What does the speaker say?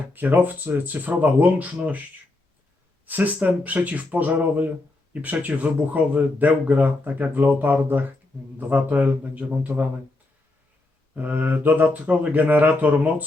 Kierowcy, cyfrowa łączność, system przeciwpożarowy i przeciwwybuchowy Deugra, tak jak w Leopardach 2PL będzie montowany. Dodatkowy generator mocy.